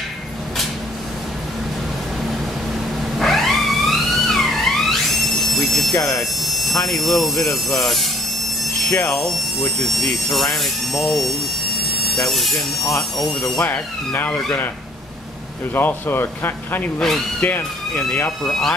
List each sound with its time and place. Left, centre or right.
3.2 s music: centre
6.1 s speech: centre
8.9 s speech: left
9.2 s speech: centre
13.6 s speech: left
15.7 s speech: left
18.4 s speech: centre